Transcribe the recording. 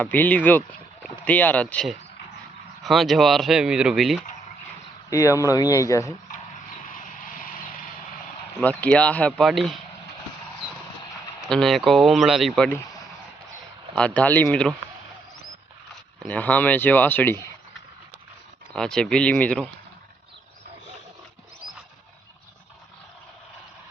ભીલી તો તૈયાર જ છે. હા, જવાર છે મિત્રો ભીલી, એ હમણાં વિયાઈ જશે. બાકી આ હે પાડી અને એક ઓમળારી પાડી. આ ધાલી મિત્રો, અને સામે છે વાસળી. આ છે ભીલી મિત્રો.